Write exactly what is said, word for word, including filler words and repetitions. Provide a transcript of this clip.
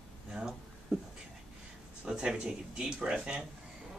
No? Okay. So let's have you take a deep breath in.